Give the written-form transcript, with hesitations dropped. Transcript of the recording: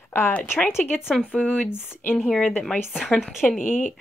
Trying to get some foods in here that my son can eat.